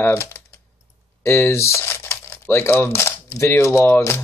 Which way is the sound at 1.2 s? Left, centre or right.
Left.